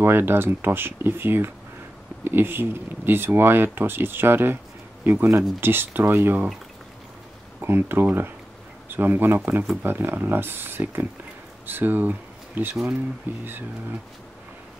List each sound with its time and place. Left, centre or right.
0.0 s speech: right
7.6 s speech: right